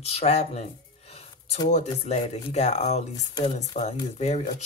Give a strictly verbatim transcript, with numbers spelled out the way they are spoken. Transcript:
Traveling toward this lady he got all these feelings for. He is very